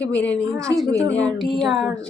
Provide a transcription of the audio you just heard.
বেলে নিয়েছি, বেলে আর রুটি আর।